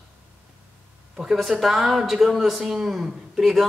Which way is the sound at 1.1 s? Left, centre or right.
Centre.